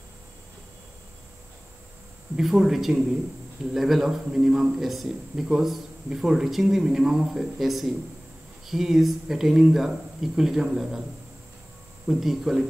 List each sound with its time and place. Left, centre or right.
2.3 s a man's voice: centre
12.1 s speech: centre